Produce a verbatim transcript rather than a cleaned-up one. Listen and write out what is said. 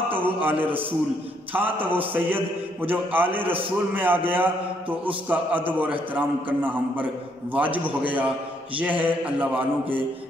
तो वो आले रसूल था, तो वो सैयद, वो जब आले रसूल में आ गया तो उसका अदब और एहतराम करना हम पर वाजिब हो गया। यह है अल्लाह वालों के।